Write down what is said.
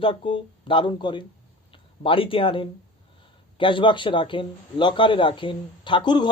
রুদ্রাক্ষ ধারণ করেন, বাড়িতে আনেন, ক্যাশ বাক্সে রাখেন, লকারে রাখেন, ঠাকুর।